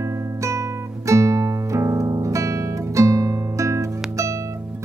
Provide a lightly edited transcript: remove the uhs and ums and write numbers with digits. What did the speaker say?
(no speech)